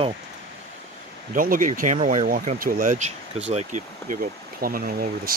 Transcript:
Don't look at your camera while you're walking up to a ledge, because like you'll go plummeting all over the